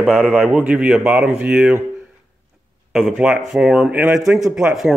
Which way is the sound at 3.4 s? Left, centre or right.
Centre.